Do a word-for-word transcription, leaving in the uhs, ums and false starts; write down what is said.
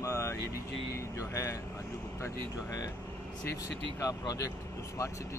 A D G जो है अंजू गुप्ता जी जो है, सेफ सिटी का प्रोजेक्ट जो स्मार्ट सिटी।